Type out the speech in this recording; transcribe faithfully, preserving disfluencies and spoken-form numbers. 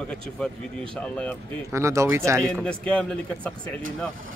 كتشوفوا هذا الفيديو ان شاء الله يا ربي. أنا ضويت عليكم. تحية الناس كاملة اللي كتسقسي علينا.